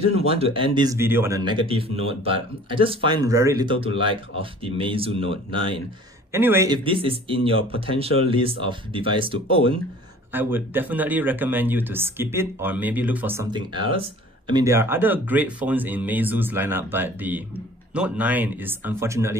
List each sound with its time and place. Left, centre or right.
0.1 s speech: right
6.3 s speech: centre
10.3 s speech: centre